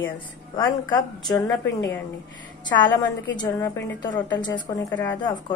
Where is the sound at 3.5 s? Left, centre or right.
Centre.